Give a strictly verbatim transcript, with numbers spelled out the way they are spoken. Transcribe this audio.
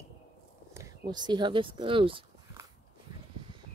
We'll see how this goes.